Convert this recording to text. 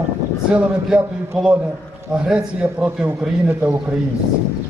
Силами п'ятої колони агресія проти України та українців.